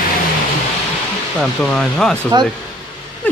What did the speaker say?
Nem tudom, hány százalék?